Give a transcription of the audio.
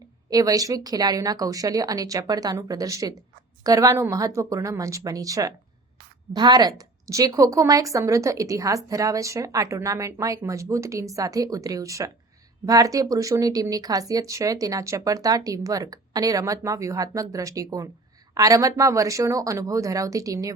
એ વૈશ્વિક ખેલાડીઓના કૌશલ્ય અને ચપળતાનું પ્રદર્શિત કરવાનો મહત્વપૂર્ણ મંચ બની છે. ભારત, જે ખોખોમાં એક સમૃદ્ધ ઇતિહાસ ધરાવે છે, આ ટુર્નામેન્ટમાં એક મજબૂત ટીમ સાથે ઉતર્યું છે. ભારતીય પુરુષોની ટીમની ખાસિયત છે તેના ચપળતા, ટીમવર્ક અને રમતમાં વ્યૂહાત્મક દ્રષ્ટિકોણ. આ રમતમાં વર્ષોનો અનુભવ ધરાવતી ટીમને.